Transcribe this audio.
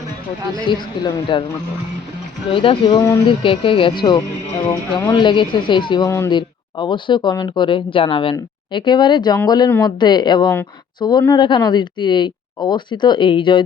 46 kilometre মতো। জয়দা শিব মন্দির কে কে গেছো এবং কেমন লেগেছে সেই শিব মন্দির অবশ্যই কমেন্ট করে জানাবেন। একেবারে জঙ্গলের মধ্যে এবং সুবর্ণরেখা নদীর তীরেই অবস্থিত এই।